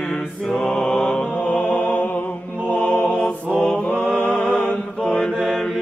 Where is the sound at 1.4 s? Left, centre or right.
Left.